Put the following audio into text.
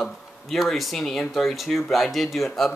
You already seen the M32, but I did do an